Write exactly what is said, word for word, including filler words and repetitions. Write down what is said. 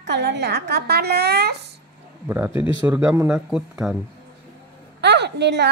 Kalau neraka panas. Berarti di surga menakutkan. Ah, di neraka.